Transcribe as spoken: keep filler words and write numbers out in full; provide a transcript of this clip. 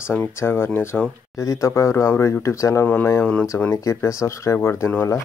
समीक्षा गर्नेछौँ। यदि तपाईहरू हाम्रो युट्युब च्यानलमा नयाँ हुनुहुन्छ भने कृपया सब्स्क्राइब गरिदिनु होला।